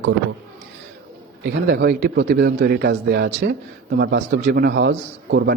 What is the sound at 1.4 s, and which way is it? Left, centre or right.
A man's voice, right.